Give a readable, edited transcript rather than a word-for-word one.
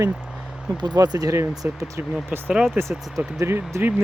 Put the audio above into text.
Ну, по 20 гривень це потрібно постаратися, це так дрібний.